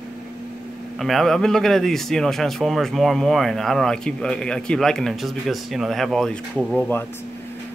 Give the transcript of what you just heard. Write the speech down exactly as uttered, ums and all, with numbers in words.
I mean, I've, I've been looking at these, you know, Transformers more and more, and I don't know, I keep I, I keep liking them just because, you know, they have all these cool robots.